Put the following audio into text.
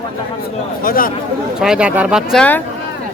6 দাঁত। আর বাচ্চা?